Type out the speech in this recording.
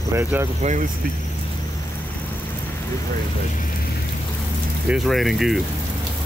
Glad y'all can plainly see. It's raining, baby. It's raining good.